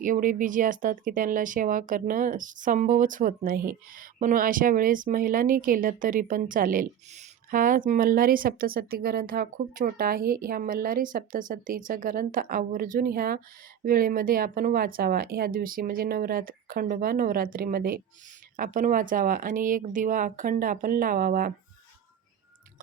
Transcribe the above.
एवढे बिझी असतात की त्यांना सेवा करणं संभवच होत नाही. म्हणून अशा वेळेस महिलांनी केलं तरी पण चालेल. हा मल्हारी सप्तशती ग्रंथ हा खूप छोटा आहे. ह्या मल्हारी सप्तशतीचा ग्रंथ आवर्जून ह्या वेळेमध्ये आपण वाचावा. ह्या दिवशी म्हणजे खंडोबा नवरात्रीमध्ये आपण वाचावा आणि एक दिवा अखंड आपण लावावा.